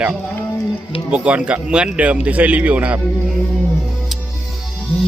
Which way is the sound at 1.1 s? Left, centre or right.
Right.